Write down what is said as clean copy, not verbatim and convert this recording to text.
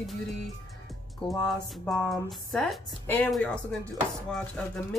Beauty Gloss Bomb set, and we're also going to do a swatch of the